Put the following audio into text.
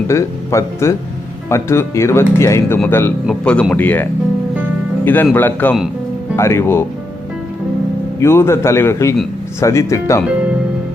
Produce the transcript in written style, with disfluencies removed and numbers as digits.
10 மற்றும் 25 முதல் 30 முடிய. இதன் விளக்கம் அறிவு. யூத தலைவர்களின் சதித்திட்டம்.